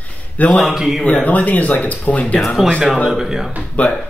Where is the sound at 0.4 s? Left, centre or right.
Left.